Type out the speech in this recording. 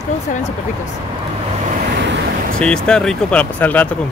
Todos saben súper ricos. Sí, está rico para pasar el rato con